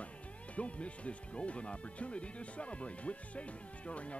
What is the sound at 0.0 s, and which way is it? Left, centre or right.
Speech, left.